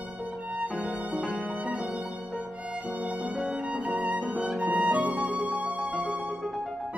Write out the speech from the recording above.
(no speech)